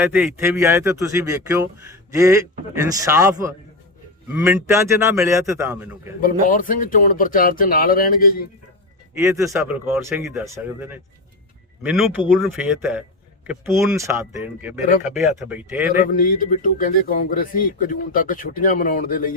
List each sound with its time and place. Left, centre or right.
0.0 s a man's voice: centre
6.4 s speech: left
9.1 s a man's voice: centre
16.0 s speech: left